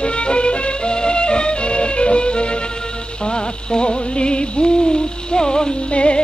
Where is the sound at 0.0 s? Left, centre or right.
Left.